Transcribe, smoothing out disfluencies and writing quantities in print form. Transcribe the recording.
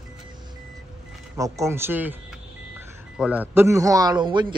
Một con xe gọi là tinh hoa luôn quý anh chị.